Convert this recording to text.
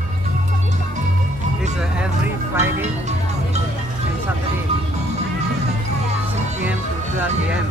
This is every Friday and Saturday, 6 p.m. to 12 a.m.